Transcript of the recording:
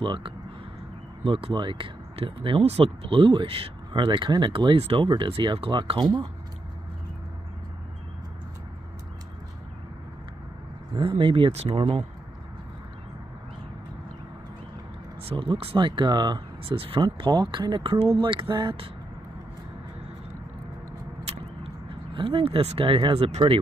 Look like? They almost look bluish. Are they kind of glazed over? Does he have glaucoma? Maybe it's normal. So it looks like is his front paw kind of curled like that? I think this guy has it pretty